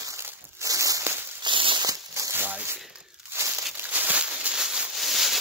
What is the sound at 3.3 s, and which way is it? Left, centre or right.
Crumpling, right.